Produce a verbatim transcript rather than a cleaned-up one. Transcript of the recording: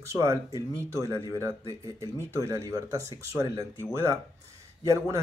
Sexual, el mito de la libertad, el mito de la libertad sexual en la antigüedad y algunas.